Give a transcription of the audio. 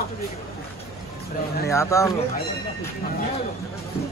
आणि आता.